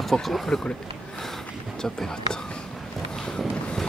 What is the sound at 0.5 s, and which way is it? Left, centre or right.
Speech, centre.